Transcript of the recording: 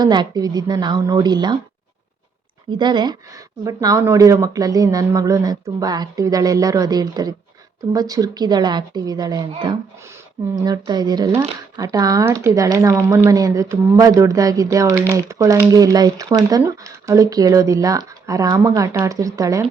Active ಇದ್ದಿದ್ದನ್ನ ನಾವು ನೋಡಿಲ್ಲ. ಇದ್ದಾರೆ, ಬಟ್ ನಾವು ನೋಡಿರೋ ಮಕ್ಕಳಲ್ಲಿ ನನ್ನ ಮಗಳು ತುಂಬ ಆ್ಯಕ್ಟಿವ್ ಇದ್ದಾಳೆ. ಎಲ್ಲರೂ ಅದೇ ಹೇಳ್ತಾರೆ, ತುಂಬ ಚುರುಕಿದ್ದಾಳೆ, ಆ್ಯಕ್ಟಿವ್ ಇದ್ದಾಳೆ ಅಂತ. ನೋಡ್ತಾ ಇದ್ದೀರಲ್ಲ, ಆಟ ಆಡ್ತಿದ್ದಾಳೆ. ನಮ್ಮ ಅಮ್ಮನ ಮನೆ ಅಂದರೆ ತುಂಬ ದೊಡ್ಡದಾಗಿದೆ. ಅವಳನ್ನ ಎತ್ಕೊಳ್ಳೋಂಗೆ ಇಲ್ಲ, ಎತ್ಕೊ ಅಂತಲೂ ಅವಳು ಕೇಳೋದಿಲ್ಲ, ಆರಾಮಾಗಿ ಆಟ ಆಡ್ತಿರ್ತಾಳೆ.